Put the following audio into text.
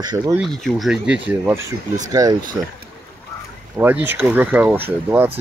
Ну, видите, уже дети вовсю плескаются. Водичка уже хорошая.